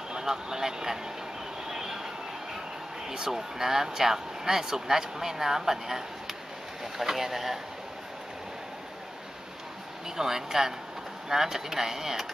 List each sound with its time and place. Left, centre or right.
0.2 s speech: centre
1.7 s vehicle: centre
3.1 s speech: centre
10.0 s speech: centre